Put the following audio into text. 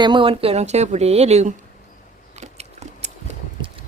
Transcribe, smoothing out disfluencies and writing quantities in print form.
แต่มื้อวันเกิดน้องเชอพอดีลืม